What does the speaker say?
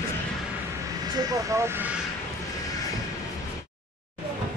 چک ورکاوه.